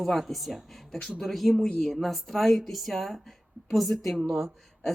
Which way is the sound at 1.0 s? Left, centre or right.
Centre.